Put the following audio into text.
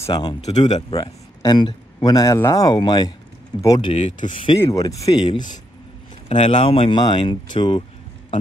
Sound, to do that breath. And when I allow my body to feel what it feels, and I allow my mind to